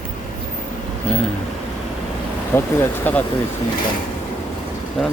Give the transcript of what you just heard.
예. 저쪽에 차가 또 있으니까.